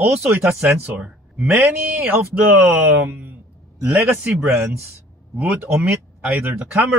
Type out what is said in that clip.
Also, it has sensor. Many of the legacy brands would omit either the camera.